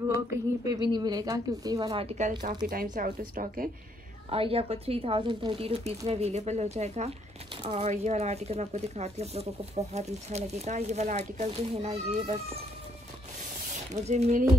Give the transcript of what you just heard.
वो कहीं पे भी नहीं मिलेगा क्योंकि ये वाला आर्टिकल काफ़ी टाइम से out of stock है और ये आपको 3030 रुपीज़ में अवेलेबल हो जाएगा। और ये वाला आर्टिकल मैं आपको दिखाती हूँ, आप लोगों को बहुत ही अच्छा लगेगा। ये वाला आर्टिकल जो है ना, ये बस मुझे मिल ही।